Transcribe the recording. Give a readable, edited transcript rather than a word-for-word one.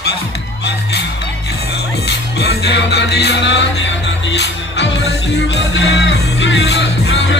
Bust down, Tatiana. I wanna see you bust down. Pick it up.